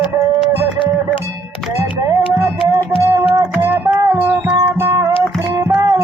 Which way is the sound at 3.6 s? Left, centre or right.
Right.